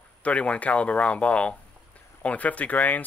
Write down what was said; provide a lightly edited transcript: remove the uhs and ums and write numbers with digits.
31 caliber round ball. Only 50 grains.